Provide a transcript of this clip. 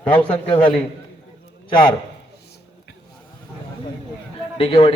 धावसंख्या झाली 4. डिगेवाडी.